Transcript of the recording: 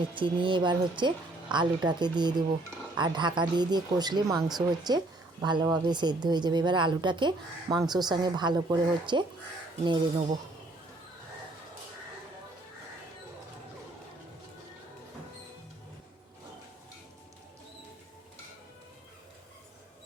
নিচ্ছি, নিয়ে এবার হচ্ছে আলুটাকে দিয়ে দেবো। আর ঢাকা দিয়ে দিয়ে কষলে মাংস হচ্ছে ভালোভাবে সেদ্ধ হয়ে যাবে। এবার আলুটাকে মাংসর সঙ্গে ভালো করে হচ্ছে নেড়ে নেবো।